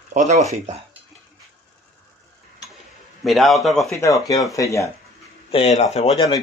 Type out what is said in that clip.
Otra cosita. Mirad, otra cosita que os quiero enseñar. La cebolla no